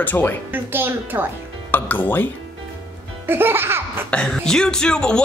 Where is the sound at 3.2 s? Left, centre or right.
Right.